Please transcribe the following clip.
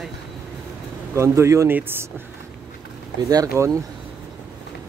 Condo units with aircon.